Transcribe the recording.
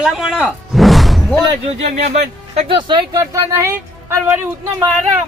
ભલામણ. એટલે જોજે મહેમાન, એક તો સહી કરતા નહીં અને વળી ઉતનો મારા.